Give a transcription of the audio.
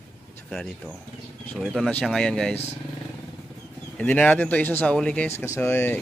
Tsaka dito. So ito na siya ngayon guys. Hindi na natin to isa sa uli guys kasi.